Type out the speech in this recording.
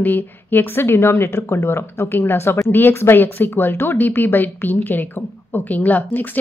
X டினாமினேட்டருக்கு கொண்டு வரோம். ஓகேங்களா? ஸோ அப்போ dx by x equal to dp by பின்னு கிடைக்கும். ஓகேங்களா? நெக்ஸ்ட்.